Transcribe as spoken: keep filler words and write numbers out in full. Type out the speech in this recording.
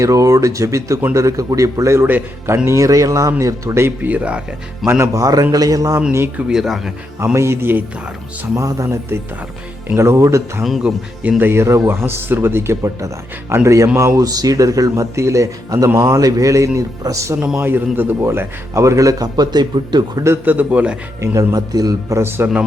கண்ணீரோடு ஜெபித்து கொண்டிருக்கக்கூடிய பிள்ளைகளுடைய கண்ணீரையெல்லாம் நீர் துடைப்பீராக. மனபாரங்களையெல்லாம் நீக்குவீராக. அமைதியை தாரும், சமாதானத்தை தாரும். எங்களோடு தங்கும். இந்த இரவு ஆசிர்வதிக்கப்பட்டதாய், அன்று எம்மாவு சீடர்கள் மத்தியிலே அந்த மாலை வேளையில் நீர் பிரசன்னமாய் இருந்தது போல, அவர்களுக்கு அப்பத்தை பிட்டு கொடுத்தது போல எங்கள் மத்தியில் பிரசன்னம்.